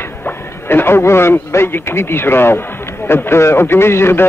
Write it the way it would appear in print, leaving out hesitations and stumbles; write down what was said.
En ook wel een beetje kritisch verhaal. Het optimistische gedeelte.